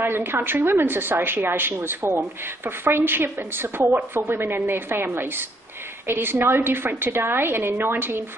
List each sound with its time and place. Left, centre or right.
0.0 s a woman's voice: right